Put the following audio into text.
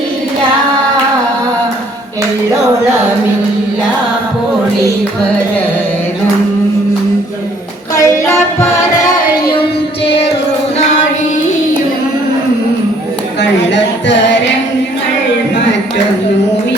എള്ളോളമില്ല പൊളിവരനും. കള്ളപ്പറയും ചെറുനാഴിയും കള്ളത്തരങ്ങൾ മറ്റൊന്നുമില്ല.